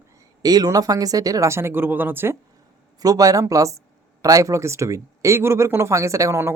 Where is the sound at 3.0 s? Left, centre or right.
Right.